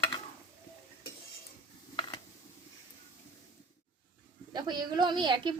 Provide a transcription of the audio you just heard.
দেখো এগুলো আমি একই